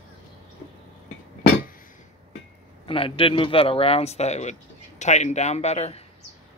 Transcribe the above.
And I did move that around so that it would tighten down better.